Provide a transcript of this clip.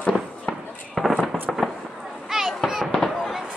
哎，是我们。